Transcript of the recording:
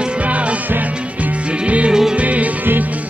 Краще, і цілі улыбки.